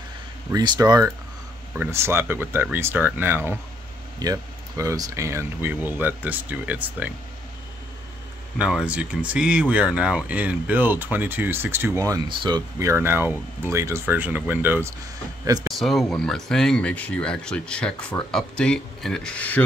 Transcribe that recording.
Restart. We're going to slap it with that restart now. Yep, close, and we will let this do its thing. Now, as you can see, we are now in build 22621, so we are now the latest version of Windows. So one more thing, make sure you actually check for update, and it should.